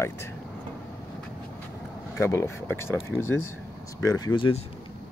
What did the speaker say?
Couple of extra fuses, spare fuses.